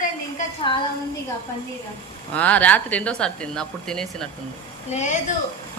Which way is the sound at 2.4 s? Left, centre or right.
Centre.